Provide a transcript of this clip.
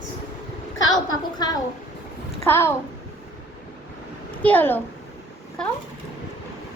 খাও পাপু, খাও খাও। কি হলো? খাও।